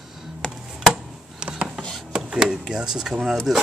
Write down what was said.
Okay, gas is coming out of this.